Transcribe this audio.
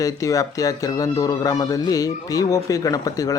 ಪಂಚಾಯಿತಿ ವ್ಯಾಪ್ತಿಯ ಕಿರಗಂದೂರು ಗ್ರಾಮದಲ್ಲಿ ಪಿಒಪಿ ಗಣಪತಿಗಳನ್ನು.